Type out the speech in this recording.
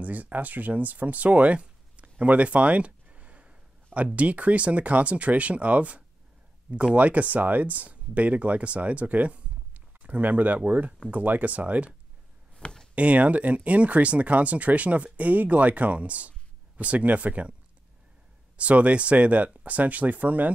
These estrogens from soy. And what do they find? A decrease in the concentration of glycosides, beta glycosides, okay? Remember that word, glycoside. And an increase in the concentration of aglycones was significant. So they say that essentially